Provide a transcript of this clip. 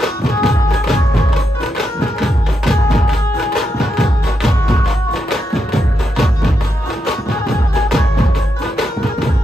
(no speech)